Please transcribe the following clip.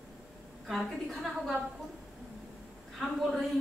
करके दिखाना होगा आपको। हम बोल रही।